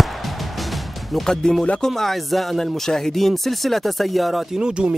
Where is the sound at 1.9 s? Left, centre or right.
Centre.